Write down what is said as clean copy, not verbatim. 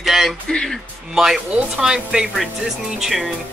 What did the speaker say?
Game. My all-time favorite Disney tune.